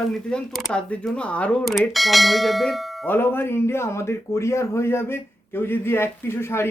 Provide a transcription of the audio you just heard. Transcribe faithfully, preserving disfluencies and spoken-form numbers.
নিতে চান, তো তাদের জন্য আরও রেট কম হয়ে যাবে। অল ওভার ইন্ডিয়া আমাদের কোরিয়ার হয়ে যাবে। কেউ যদি এক পিসও শাড়ি।